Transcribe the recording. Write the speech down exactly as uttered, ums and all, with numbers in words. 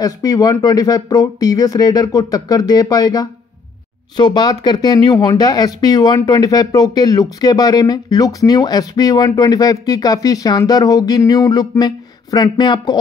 S P one twenty five Pro T V S Raider को टक्कर दे पाएगा? सो, बात करते हैं new Honda S P one twenty five Pro के लुक्स के बारे में। Looks new S P one twenty five की काफ़ी शानदार होगी। न्यू लुक में फ्रंट में आपको।